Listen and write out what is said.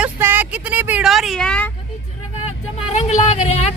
उससे कितनी भीड़ हो रही है, जमा रंग लाग रहा है।